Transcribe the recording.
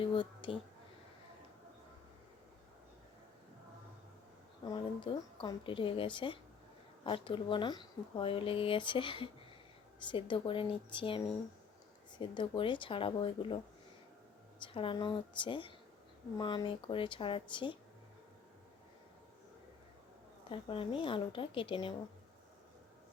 ভর্তি। আমার কিন্তু কমপ্লিট হয়ে গেছে, আর তুলবো না, ভয়ও লেগে গেছে। সেদ্ধ করে নিচ্ছি আমি, সেদ্ধ করে ছাড়াবো। এগুলো ছাড়ানো হচ্ছে, মা মেয়ে করে ছাড়াচ্ছি। তারপর আমি আলুটা কেটে নেব।